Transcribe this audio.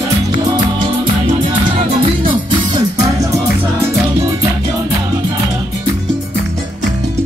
Con vino tinto y pan.